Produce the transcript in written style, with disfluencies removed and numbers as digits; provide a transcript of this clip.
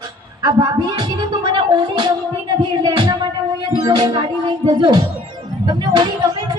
આ ભાભીએ કીધું તું મને ઓડી ગમતી નથી, એટલે એમના માટે હું અહીંયાથી ગમે ગાડી લઈને જજો. તમને ઓડી ગમે છે?